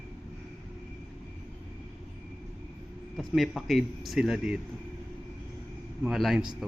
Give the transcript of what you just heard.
Tapos may pa-cave sila dito. Mga limestone.